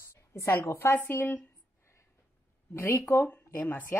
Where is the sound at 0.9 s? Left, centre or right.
Left.